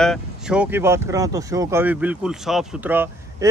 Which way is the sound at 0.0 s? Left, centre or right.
Centre.